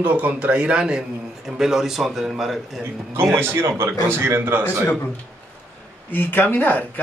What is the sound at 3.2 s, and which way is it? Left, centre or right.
A man's voice, right.